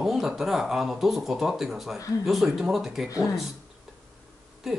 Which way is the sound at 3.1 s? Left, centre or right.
Left.